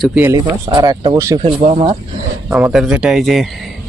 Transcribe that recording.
পিয়ালি মাছ। আর একটা বসে ফেলবো আমাদের যেটা এই যে।